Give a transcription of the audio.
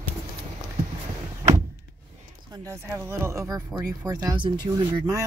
This one does have a little over 44,200 miles.